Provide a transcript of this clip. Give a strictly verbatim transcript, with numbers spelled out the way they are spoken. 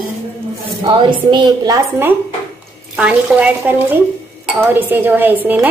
और इसमें एक गिलास मैं पानी को ऐड करूंगी और इसे जो है इसमें मैं।